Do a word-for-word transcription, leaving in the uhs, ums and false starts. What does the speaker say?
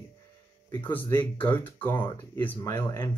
Because their goat god is male and